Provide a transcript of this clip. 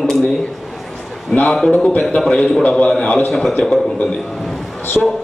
ఉంటుంది? నా కొడుకు పెద్ద ప్రయోజకుడు అవ్వాలనే ఆలోచన ప్రతి ఒక్కరికి ఉంటుంది. సో.